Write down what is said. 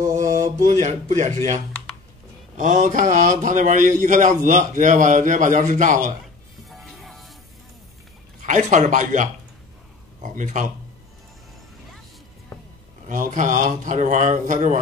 不能减不减时间。然后看看啊，他那边一颗量子，直接把僵尸炸过来，还穿着八鱼啊？哦，没穿了。然后看啊，他这边。